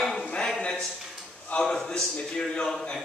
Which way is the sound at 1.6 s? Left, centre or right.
Centre.